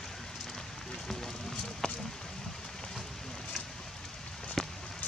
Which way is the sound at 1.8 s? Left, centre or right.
Left.